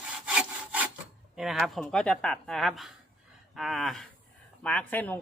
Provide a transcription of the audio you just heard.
นี่นะครับ ผมก็จะตัดนะครับ mark เส้นวง